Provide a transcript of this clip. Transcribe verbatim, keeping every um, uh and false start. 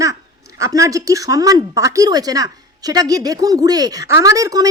না, আপনার যে কি সম্মান বাকি রয়েছে না, সেটা গিয়ে দেখুন ঘুরে। আমাদের কমেন্ট।